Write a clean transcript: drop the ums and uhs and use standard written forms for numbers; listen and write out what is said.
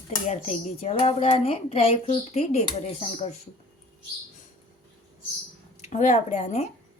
તૈયાર થઈ ગઈ છે. હવે આપણે આને ડ્રાયફ્રૂટથી ડેકોરેશન કરશું. હવે આપણે આને